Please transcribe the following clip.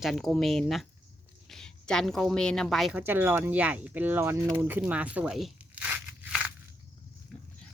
จันโกเมนนะ จันโกเมนนะใบเขาจะลอนใหญ่เป็นลอนนูนขึ้นมาสวย